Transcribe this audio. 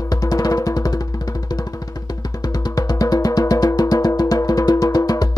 (no speech)